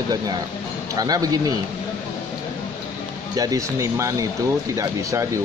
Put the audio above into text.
Katanya. Karena begini, jadi seniman itu tidak bisa.